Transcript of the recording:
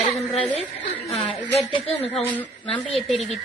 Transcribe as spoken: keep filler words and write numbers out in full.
வருகின்றது. இவற்றுக்கு மிகவும் நன்றியை தெரிவித்து.